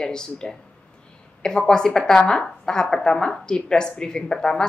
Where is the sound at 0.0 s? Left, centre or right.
Centre.